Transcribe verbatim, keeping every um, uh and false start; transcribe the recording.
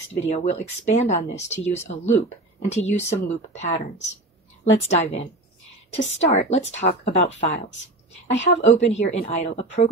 Video we'll expand on this to use a loop and to use some loop patterns. Let's dive in. To start, let's talk about files. I have open here in I D L E a program.